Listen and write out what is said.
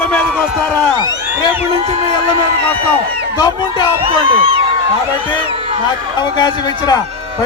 మీదకి వస్తారా? రేపు నుంచి మీ ఇళ్ళ మీదకి వస్తాం, దమ్ముంటే ఆపుకోండి. కాబట్టి నాకు అవకాశం ఇచ్చిన.